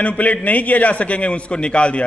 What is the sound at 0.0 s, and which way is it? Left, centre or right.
A man's voice, left.